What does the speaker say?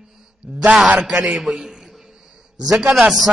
دا هرکلی وي، ځکه دا.